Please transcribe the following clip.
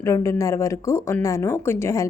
2:30 వరకు ఉన్నాను. కొంచెం హెల్ప్.